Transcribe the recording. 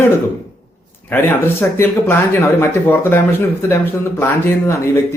എടുക്കും. കാര്യം അദൃശ്യ ശക്തികൾക്ക് പ്ലാൻ ചെയ്യണം. അവർ മറ്റ് ഫോർത്ത് ഡയമെൻഷനും ഫിഫ്ത്ത് ഡയമെൻഷനും നിന്ന് പ്ലാൻ ചെയ്യുന്നതാണ്. ഈ വ്യക്തി.